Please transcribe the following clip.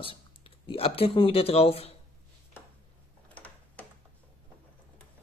Die Abdeckung wieder drauf.